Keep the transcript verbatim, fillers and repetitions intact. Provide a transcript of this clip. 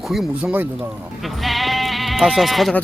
그게 무슨 상관인데, 나. 알았어, 알았어, 가자, 가자.